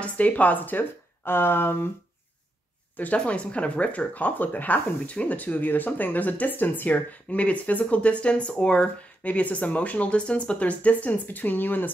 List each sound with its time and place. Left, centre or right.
0.0 s speech: left
3.2 s speech: left